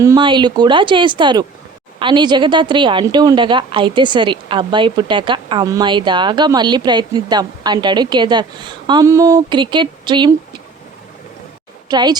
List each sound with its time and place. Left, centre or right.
0.0 s a woman's voice: centre
11.9 s a woman's voice: centre